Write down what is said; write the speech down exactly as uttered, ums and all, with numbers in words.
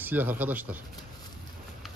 Siyah arkadaşlar.